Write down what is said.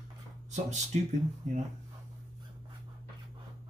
Something stupid, you know.